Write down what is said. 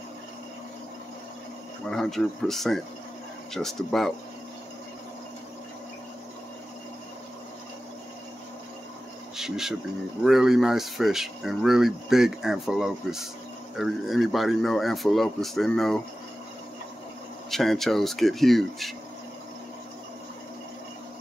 100%, just about. She should be really nice fish and really big Amphilophus. Anybody know Amphilophus, they know Chanchos get huge.